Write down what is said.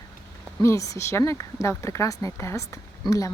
Мій священник дав прекрасний тест для